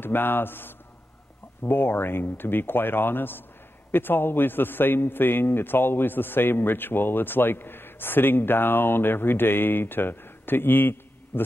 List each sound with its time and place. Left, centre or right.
0.0 s a man's voice: left